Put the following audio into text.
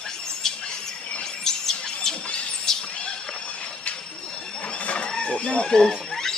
នឹងពូ។